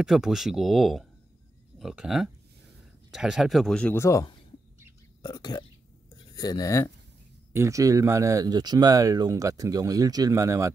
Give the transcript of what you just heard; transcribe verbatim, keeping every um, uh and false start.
살펴보시고 이렇게 잘 살펴보시고서 이렇게 얘네 일주일 만에 이제 주말농 같은 경우 일주일 만에 왔.